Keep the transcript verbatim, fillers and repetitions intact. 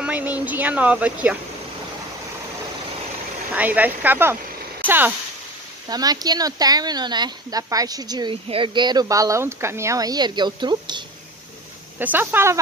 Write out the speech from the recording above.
Uma emendinha nova aqui, ó. Aí vai ficar bom. Tchau. Estamos aqui no término, né, da parte de erguer o balão do caminhão aí, erguer o truque. O pessoal fala.